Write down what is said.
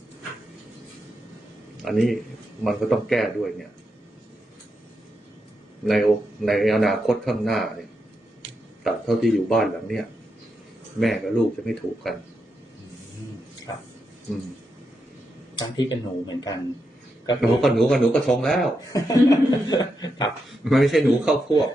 อันนี้มันก็ต้องแก้ด้วยเนี่ย ในอนาคตข้างหน้าเนี่ย ตราบเท่าที่อยู่บ้านหลังเนี้ย แม่กับลูกจะไม่ถูกกัน ครับ ทั้งที่เป็นหนูเหมือนกัน ก็ หนูก็หนูก็หนูก็ชงแล้ว ครับ มันไม่ใช่หนูเข้าพวก